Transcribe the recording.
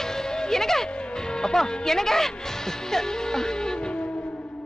என்னங்க? அப்பா. என்னங்க?